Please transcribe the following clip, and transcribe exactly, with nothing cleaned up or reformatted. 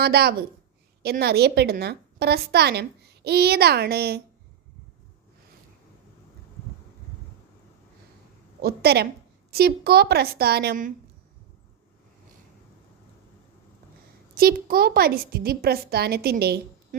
മാതാവ് എന്നറിയപ്പെടുന്ന പ്രസ്ഥാനം ഏതാണ്? ഉത്തരം ചിപ്കോ പ്രസ്ഥാനം. ചിപ്കോ പരിസ്ഥിതി പ്രസ്ഥാനത്തിന്റെ.